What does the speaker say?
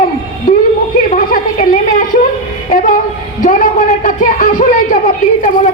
দুইমুখী ভাষা থেকে নেমে আসুন এবং জনগণের কাছে আসলে জবাবদিহিতামূলক।